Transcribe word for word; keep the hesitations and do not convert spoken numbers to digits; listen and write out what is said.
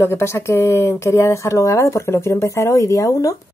Lo que pasa que quería dejarlo grabado porque lo quiero empezar hoy, día uno.